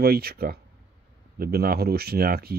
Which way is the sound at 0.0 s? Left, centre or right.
Right.